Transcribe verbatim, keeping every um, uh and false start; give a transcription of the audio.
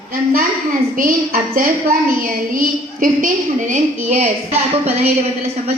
Ramadan has been observed for nearly fifteen hundred years. దాదాపు పదహైదు వందల సంవత్సరాలు.